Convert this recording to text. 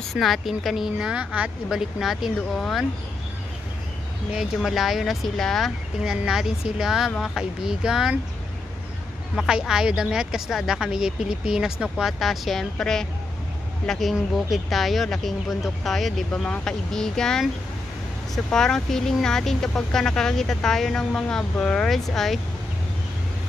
Natin kanina at ibalik natin doon. Medyo malayo na sila. Tingnan natin sila, mga kaibigan. Makay-ayo damet kasla da kami di Pilipinas no kwata, syempre. Laking bukid tayo, laking bundok tayo, 'di ba mga kaibigan? So parang feeling natin kapag ka nakakakita tayo ng mga birds ay